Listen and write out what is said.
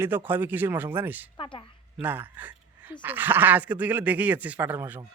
তো খবে কিসের মশং জানিস? পাটা। না, আজকে তুই গেলে দেখেই যাচ্ছিস পাটার মশং।